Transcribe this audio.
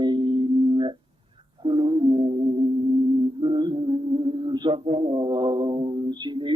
Kulübünün safası.